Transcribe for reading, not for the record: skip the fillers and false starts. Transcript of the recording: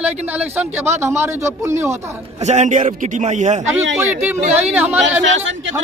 लेकिन इलेक्शन के बाद हमारे जो पुल नहीं होता है। अच्छा, एनडीआरएफ की टीम आई है? अभी कोई टीम नहीं आई। नहीं, हमारे।